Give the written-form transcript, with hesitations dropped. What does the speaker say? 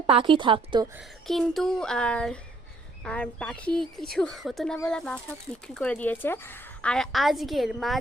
পাখি থাকতো, কিন্তু আর আর পাখি কিছু হতো না বলে মা সব বিক্রি করে দিয়েছে। আর আজকের মা।